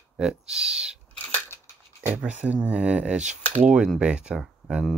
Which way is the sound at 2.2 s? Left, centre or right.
Right.